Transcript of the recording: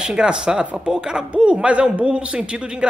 Engraçado. Fala, pô, o cara burro, mas é um burro no sentido de engraçado.